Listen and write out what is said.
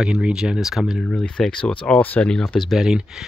Regen is coming in really thick, so it's all setting up as bedding.